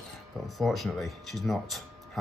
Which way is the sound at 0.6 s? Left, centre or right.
Centre.